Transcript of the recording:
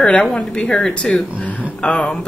I wanted to be heard too.